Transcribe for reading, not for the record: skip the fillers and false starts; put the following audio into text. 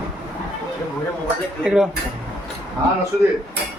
इकडं. हा, नसू दे.